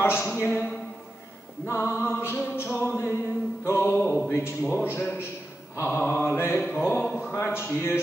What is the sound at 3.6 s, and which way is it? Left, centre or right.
Music, left.